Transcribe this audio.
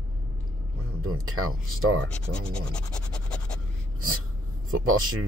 What am I doing? Cow. Star. Wrong one. Football shoes.